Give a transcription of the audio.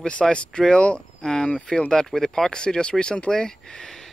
Oversized drill and filled that with epoxy just recently.